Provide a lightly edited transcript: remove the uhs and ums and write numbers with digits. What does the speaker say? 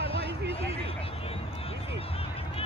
Easy, easy, easy. Easy.